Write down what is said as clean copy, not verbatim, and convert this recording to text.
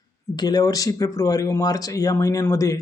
गेल्या वर्षी फेब्रुवारी व मार्च या महिन्यांमध्ये.